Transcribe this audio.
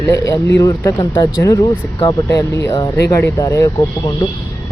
ಅಲ್ಲಿರ್ತಕ್ಕಂಥ ಜನರು ಸಿಕ್ಕಾಪಟ್ಟೆ ಅಲ್ಲಿ ರೇಗಾಡಿದ್ದಾರೆ, ಕೋಪಗೊಂಡು.